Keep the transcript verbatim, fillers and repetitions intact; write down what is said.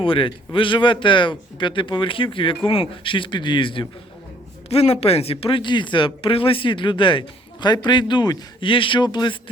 Говорять, ви живете в п'ятиповерхівці, в якому шість під'їздів. Ви на пенсії, пройдіться, пригласіть людей, хай прийдуть, є що плести.